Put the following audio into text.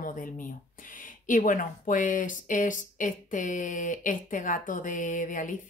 Del mío. Y bueno, pues es este gato de Alicia.